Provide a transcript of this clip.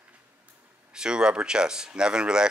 Sue, rub her chest. Nevin, relax.